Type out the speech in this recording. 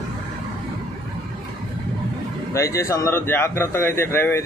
దయచేసి అందరూ జాగ్రత్తగా అయితే డ్రైవ్ అయితే.